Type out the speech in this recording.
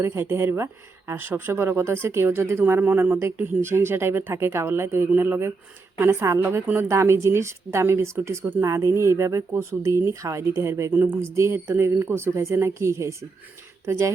খাইতে হারবা। আর সবচেয়ে বড় কথা হচ্ছে, কেউ যদি তোমার মনের মধ্যে একটু হিংসা হিংসা টাইপের থাকে কাউলাই, তো এগুলোর লগে মানে সার লগে কোনো দামি জিনিস, দামি বিস্কুট টিস্কুট না দিইনি, এইভাবে কচু দিইনি খাওয়াই দিতে পারবা। এগুলো বুঝতেই হতো না এগুলো কচু খাইছে না কি খাইছে। তো যাই।